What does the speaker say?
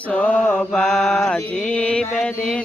Shobha ji.